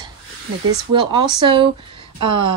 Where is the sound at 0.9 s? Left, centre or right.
Centre.